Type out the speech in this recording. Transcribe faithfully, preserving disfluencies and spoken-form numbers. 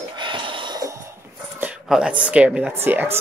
Oh, that scared me. That's the X.